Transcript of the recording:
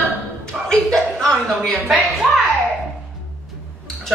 I don't eat that. I don't eat no damn Babe, what?